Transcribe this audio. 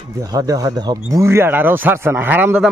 দেহ দেহ দেহ, বুড়াটারও ছাড়ছে না হারাম দাদা।